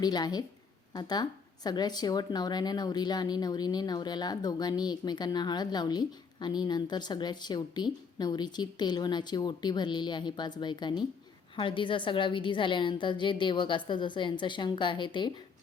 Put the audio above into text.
वडील आहेत. आता सगळ्यात शेवट नवऱ्याने नवरीला आणि नवरीने नवऱ्याला दोघांनी एकमेकांना हळद लावली आणि नंतर सगळ्यात शेवटी नवरीची तेलवणाची ओटी भरलेली आहे पाच बायकांनी. हळदीचा सगळा विधी झाल्यानंतर जे देवक असतं, जसं यांचं शंख आहे ते.